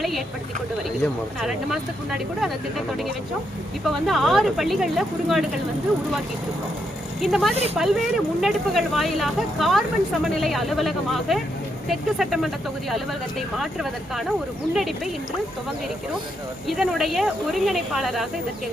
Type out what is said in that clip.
ஏற்படுத்தி கொண்டு வருகிறோம். நான் 2 மாசத்துக்கு முன்னாடி கூட அந்த திட்டம் தொடங்கி வச்சோம். இப்ப வந்து 6 பள்ளிகள்ல குறுங்காடுகள் வந்து உருவாக்கிட்டு இருக்கோம். இந்த மாதிரி பல்வேறு முன்னெடுப்புகள் வாயிலாக கார்பன் சமநிலை அலுவலகமாக தெற்கு சட்டமன்ற தொகுதி அலுவலகத்தை மாற்றுவதற்கான ஒரு முன்னெடுப்பை இன்று துவங்க இருக்கிறோம். இதனுடைய ஒருங்கிணைப்பாளராக இதற்கு